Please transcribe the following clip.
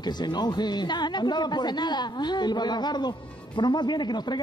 Que se enoje. No, no creo que pase nada. El balagardo. Pero más viene que nos traiga.